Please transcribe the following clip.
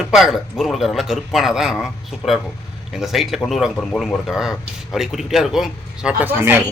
கருப்பாகலை. மோர் மிளகா நல்லா கருப்பானா தான் சூப்பராக இருக்கும். எங்கள் சைட்டில் கொண்டு வருவாங்க பாருங்க மோர் மிளகா, அப்படியே குட்டி குட்டியாக இருக்கும், சாப்பிட்டா செம்மையாக இருக்கும்.